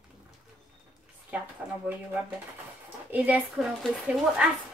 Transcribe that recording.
Schiattano poi io, vabbè. Ed escono queste uova. Ah,